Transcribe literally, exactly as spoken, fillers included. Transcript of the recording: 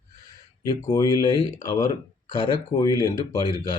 இக்கோயிலை அவர் கரக்கோயில் என்று பாடியிருக்கார்.